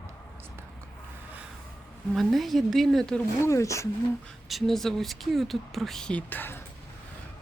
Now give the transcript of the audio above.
Ось так. Мене єдине турбує, чому чи не завузький тут прохід.